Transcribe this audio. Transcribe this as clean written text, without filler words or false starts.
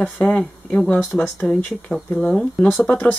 Café eu gosto bastante, que é o pilão. Não sou patrocinadora.